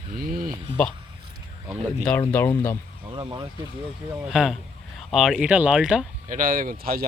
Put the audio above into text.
বাহ, আমরা দিই। দারুণ দারুণ দাম। আমরা মানুষকে দিয়েছি, আমরা। হ্যাঁ, আর এটা লালটা? এটা দেখুন থাই।